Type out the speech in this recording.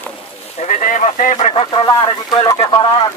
E vi devo sempre controllare di quello che faranno.